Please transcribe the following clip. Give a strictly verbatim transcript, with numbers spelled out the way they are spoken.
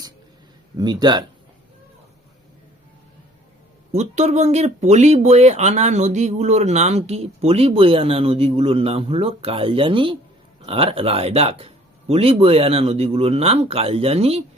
Metre. উত্তরবঙ্গের পলি বয়ে আনা নদীগুলোর নাম কি? পলি বয়ে আনা নদীগুলোর নাম হলো কালজানি আর রায়ডাক। পলি বয়ে আনা নদীগুলোর নাম কালজানি।